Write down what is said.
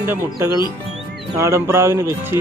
മുട്ടകൾ നാടൻ പ്രാവിന് വെച്ച്.